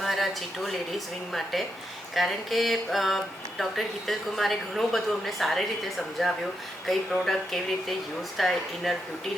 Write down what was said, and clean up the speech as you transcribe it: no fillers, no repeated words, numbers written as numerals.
મારા જીટો ladies wing માટે, કારણ કે ડૉક્ટર હિતલ કુમારે ઘણું બધું અમને સારી રીતે સમજાવ્યું, કઈ પ્રોડક્ટ કેવી રીતે યુઝ થાય, ઇનર બ્યુટી.